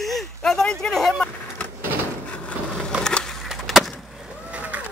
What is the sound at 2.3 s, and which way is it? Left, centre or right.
Wood, centre.